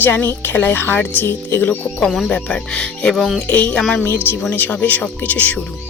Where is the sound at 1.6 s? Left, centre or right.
Left.